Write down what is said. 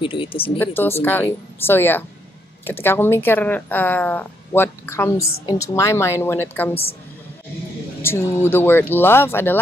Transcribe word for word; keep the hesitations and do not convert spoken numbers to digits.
Itu sendiri tentunya. Betul Sekali. So ya, ketika aku mikir uh, what comes into my mind when it comes to the word love adalah